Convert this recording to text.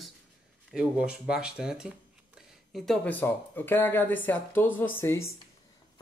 Eu gosto bastante. Então, pessoal, eu quero agradecer a todos vocês.